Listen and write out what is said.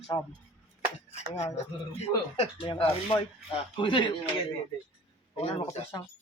Sam. Kaya, may ang angin mo eh. Sige, sige, sige. Wala makapasa.